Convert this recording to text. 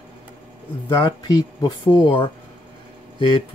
That peak before, it